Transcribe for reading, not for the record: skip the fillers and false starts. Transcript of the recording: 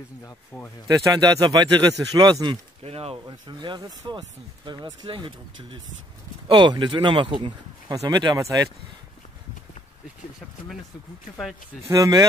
Gehabt vorher. Der stand da als auf weitere Ressourcen. Genau, und für mehr Ressourcen, weil man das Kleingedruckte liest. Oh, das will ich nochmal gucken. Was noch mit, haben wir Zeit. Ich habe zumindest so gut gewaltig. Für mehr.